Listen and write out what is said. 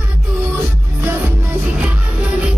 Тушь, слезы на щеках, но не.